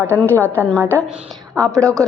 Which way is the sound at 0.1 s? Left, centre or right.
Left.